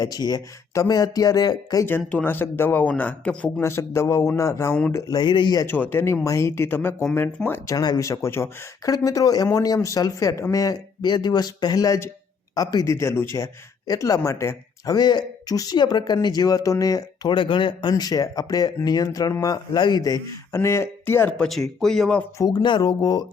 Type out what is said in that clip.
છીએ. તમે અત્યારે કઈ જંતુનાશક દવાઓના કે ફૂગનાશક દવાઓના રાઉન્ડ લઈ રહ્યા છો તેની માહિતી તમે કોમેન્ટમાં જણાવી શકો છો. ખેડૂત મિત્રો, એમોનિયમ સલ્ફેટ અમે 2 દિવસ પહેલાં જ આપી દીધેલું છે, એટલા માટે હવે ચૂસિયા પ્રકારની જીવાતોને થોડે ઘણે અંશે આપણે નિયંત્રણમાં લાવી દઈ અને ત્યાર પછી કોઈ એવા ફૂગના રોગો.